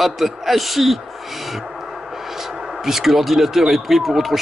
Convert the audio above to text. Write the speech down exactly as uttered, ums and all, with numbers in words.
Hachi, puisque l'ordinateur est pris pour autre